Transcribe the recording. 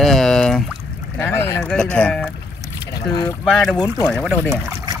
Cá này là gây là từ 3 đến 4 tuổi bắt đầu đẻ.